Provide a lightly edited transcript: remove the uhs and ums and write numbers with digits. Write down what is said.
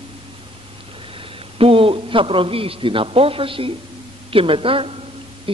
που θα προβεί στην απόφαση και μετά.